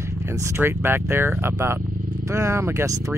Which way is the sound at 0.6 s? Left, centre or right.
Right.